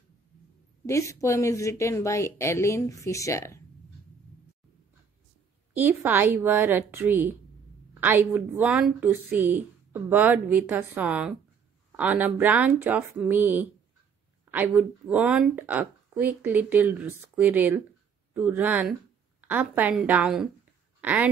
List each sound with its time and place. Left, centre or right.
0.8 s speech: centre
5.8 s a woman's voice: centre